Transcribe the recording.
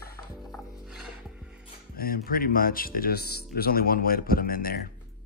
And pretty much there's only one way to put them in there.